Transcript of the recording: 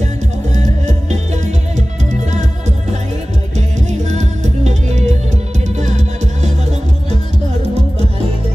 จารย์เขามาเริ่มใจ หนุ่มสาวสดใสปล่อยใจให้มาดูดีเห็นภาพบาดตาก็ต้องบอกลาก็รู้บาลี